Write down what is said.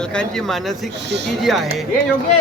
पालकांची मानसिक स्थिती जी आहे.